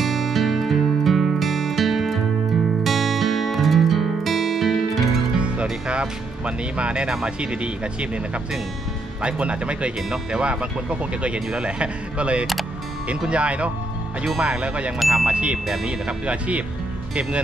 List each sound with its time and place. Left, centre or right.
0.0 s music: centre
5.4 s speech: right
9.2 s speech: right
15.0 s ding: centre
15.2 s speech: right